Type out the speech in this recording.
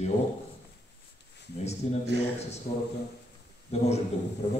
Диалог, наистина диалог с хората, да можем да го превърнем.